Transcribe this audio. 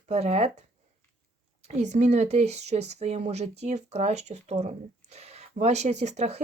Вперед і змінювати щось в своєму житті в кращу сторону. Ваші ці страхи.